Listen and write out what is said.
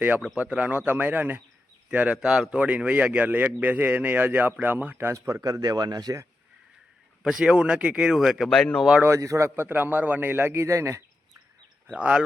એ આપણે પતરા નહોતા માર્યા ને ત્યારે તાર તોડીને વૈયા ગયા, એટલે એક બે છે એને આજે આપણે આમાં ટ્રાન્સફર કરી દેવાના છે. પછી એવું નક્કી કર્યું છે કે બહારનો વાડો હજી થોડાક પતરા મારવા નહીં લાગી જાય ને આ.